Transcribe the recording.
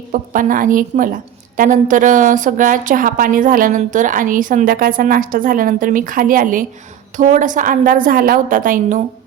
पप्पांना आणि एक मला. त्यानंतर सगळा चहा पाणी झाल्यानंतर आणि संध्याकाळचा नाश्ता झाल्यानंतर मी खाली आले. थोडासा अंधार झाला होता ताईंनो.